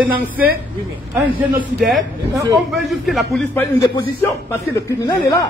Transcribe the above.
Dénoncer un génocidaire, on veut juste que la police prenne une déposition parce que le criminel est là.